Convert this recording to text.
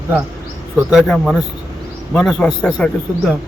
स्वतःच्या मनस्वास्थ्यासाठी सुद्धा.